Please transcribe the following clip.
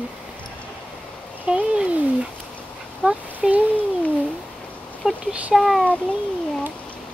Hej! Vad fint! Får du kärlek?